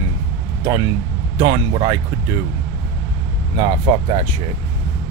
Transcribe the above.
Done what I could do. Nah, fuck that shit.